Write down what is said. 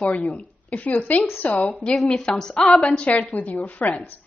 For you. If you think so, give me thumbs up and share it with your friends.